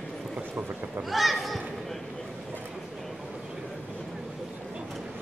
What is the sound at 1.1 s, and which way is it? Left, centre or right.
Speech, centre.